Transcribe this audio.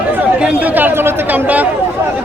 কেন্দ্রীয় কার্যালয় থেকে আমরা।